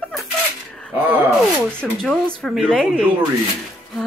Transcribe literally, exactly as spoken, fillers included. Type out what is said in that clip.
Ah, Oh, some jewels for me lady. Jewelry.